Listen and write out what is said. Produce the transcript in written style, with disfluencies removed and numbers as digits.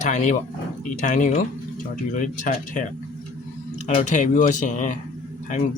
ထိုင်လေးပေါ့။ဒီထိုင်လေးကိုကျွန်တော်ဒီလိုထည့်ထည့်အဲ့လိုထည့်ပြီးတော့ရှင်ထိုင်။